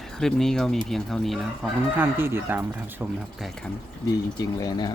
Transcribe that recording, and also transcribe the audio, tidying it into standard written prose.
คลิปนี้ก็มีเพียงเท่านี้นะครับขอบคุณทุกท่านที่ติดตามรับชมนะครับไก่ขันดีจริง ๆ เลยนะครับ